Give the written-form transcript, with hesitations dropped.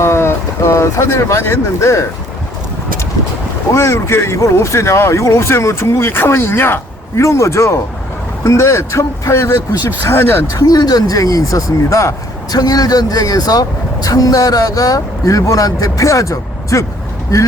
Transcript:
산회를 많이 했는데 왜 이렇게 이걸 없애냐? 이걸 없애면 중국이 가만히 있냐? 이런 거죠. 근데 1894년 청일전쟁이 있었습니다. 청일전쟁에서 청나라가 일본한테 패하죠. 즉